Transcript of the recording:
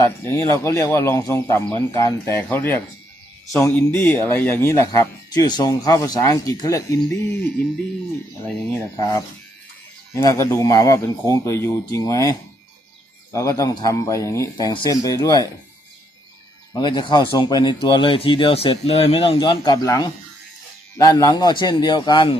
ตัดอย่างนี้เราก็เรียกว่ารองทรงต่ำเหมือนกัน แต่เขาเรียก ทรงอินดี้อะไรอย่างนี้แหละครับ ชื่อทรงเขาภาษาอังกฤษเขาเรียกอินดี้อินดี้อะไรอย่างนี้แหละครับ นี่เราก็ดูมาว่าเป็นโค้งตัวยูจริงไหม เราก็ต้องทำไปอย่างนี้แต่งเส้นไปด้วย มันก็จะเข้าทรงไปในตัวเลยทีเดียวเสร็จเลย ไม่ต้องย้อนกลับหลัง ด้านหลังก็เช่นเดียวกัน